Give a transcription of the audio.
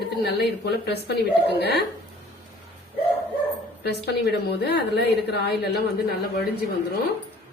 எடுத்து நல்லா இது போல ப்ரெஸ் பண்ணி விட்டுக்குங்க. ப்ரெஸ் பண்ணி விடும் போது அதுல இருக்கிற ஆயில் எல்லாம் வந்து நல்லா வடிஞ்சு வந்துடும்.